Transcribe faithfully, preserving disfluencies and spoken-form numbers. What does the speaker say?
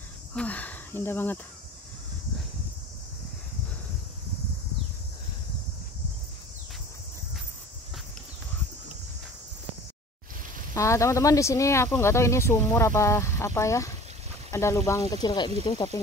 Wah, indah banget. Nah, teman-teman, di sini aku nggak tahu ini sumur apa apa ya. Ada lubang kecil kayak begitu, tapi